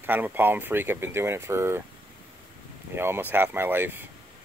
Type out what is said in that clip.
Kind of a palm freak. I've been doing it for, you know, almost half my life.